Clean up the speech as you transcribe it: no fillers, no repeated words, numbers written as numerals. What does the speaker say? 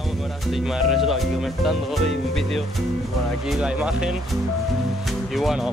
Muy buenas, soy Reso aquí comentando hoy un vídeo. Bueno, aquí la imagen. Y bueno,